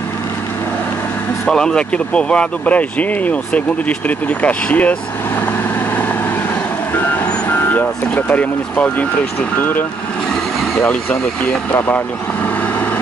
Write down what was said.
Nós falamos aqui do povoado Brejinho, segundo distrito de Caxias. E a Secretaria Municipal de Infraestrutura realizando aqui trabalho.